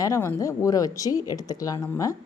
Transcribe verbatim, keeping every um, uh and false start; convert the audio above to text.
நேரம் வந்து ஊற வச்சு எடுத்துக்கலாம் நம்ம.